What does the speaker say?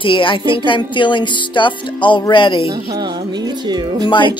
I think I'm feeling stuffed already. Uh-huh, me too. My